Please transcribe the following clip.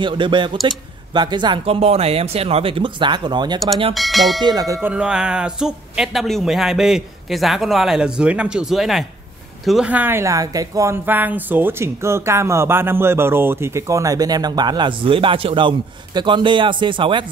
Hiệu DB Acoustic. Và cái dàn combo này em sẽ nói về cái mức giá của nó nhé các bác nhé. Đầu tiên là cái con loa sub SW12B, cái giá con loa này là dưới 5,5 triệu này. Thứ hai là cái con vang số chỉnh cơ KM350 Pro thì cái con này bên em đang bán là dưới 3 triệu đồng. Cái con DAC6S.